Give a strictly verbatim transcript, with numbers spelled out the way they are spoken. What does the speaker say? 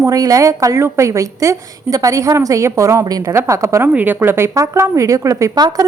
முறையில் கல்லுப்பை வைத்து இந்த பரிகாரம் செய்ய போகிறோம் அப்படின்றத பார்க்க போகிறோம். வீடியோக்குள்ளே போய் பார்க்கலாம். வீடியோக்குள்ளே போய் பார்க்கறது.